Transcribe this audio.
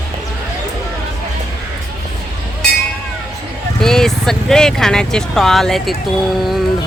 हे सगळे खाण्याचे स्टॉल आहे तिथून.